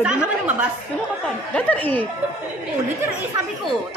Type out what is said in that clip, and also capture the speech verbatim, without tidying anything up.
Saan ka ba lumabas? Sino ka tan? Letter E. Oh, letter A sabi ko.